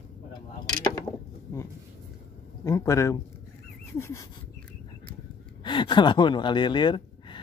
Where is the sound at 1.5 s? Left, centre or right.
Centre.